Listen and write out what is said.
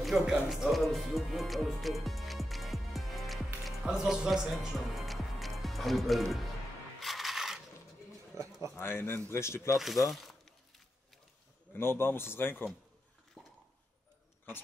Alles top, alles top. Alles, was du sagst, eigentlich schon. Habib Albi. Einen, brech die Platte da. Genau da muss es reinkommen. Kannst